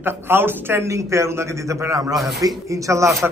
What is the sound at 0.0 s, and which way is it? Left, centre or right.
A man's voice, centre.